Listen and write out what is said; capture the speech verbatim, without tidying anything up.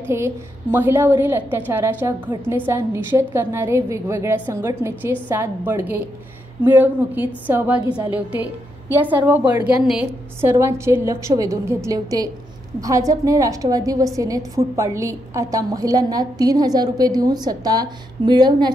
येथे महिलांवरील अत्याचाराच्या घटनेचा निषेध करणारे वेगवेगळ्या संघटनेचे सात बडगे मिरवणुकीत सहभागी झाले होते. या सर्व बडग्यांनी सर्वांचे लक्ष वेधून घेतले होते. भाजपने राष्ट्रवादी व सेनेत फूट पाडली. आता महिलांना तीन हजार रुपये देऊन सत्ता मिळवण्याच्या.